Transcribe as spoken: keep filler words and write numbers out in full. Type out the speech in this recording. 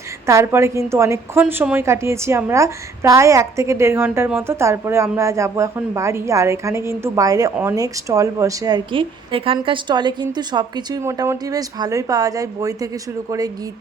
তারপরে কিন্তু অনেকক্ষণ সময় কাটিয়েছি আমরা, প্রায় এক থেকে দেড় ঘন্টার মতো। তারপরে আমরা যাব এখন বাড়ি। আর এখানে কিন্তু বাইরে অনেক স্টল বসে আর কি। এখানকার স্টলে কিন্তু সব কিছুই মোটামুটি বেশ ভালোই পাওয়া যায়, বই থেকে শুরু করে গীত।